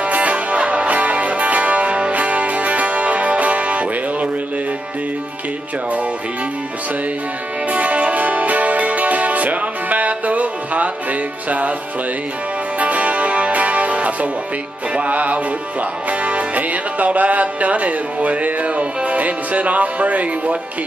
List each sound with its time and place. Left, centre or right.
0.0 s music: right
0.6 s music: right
0.8 s music: right
2.1 s music: right
7.7 s music: right
12.7 s music: right